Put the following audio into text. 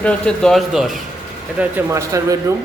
এটা হচ্ছে 10-10, এটা হচ্ছে মাস্টার বেডরুম।